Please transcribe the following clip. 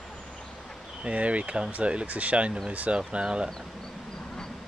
Yeah, here he comes, look, he looks ashamed of himself now, look.